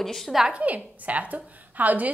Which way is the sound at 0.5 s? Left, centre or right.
Right.